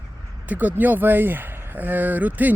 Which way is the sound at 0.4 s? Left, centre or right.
Right.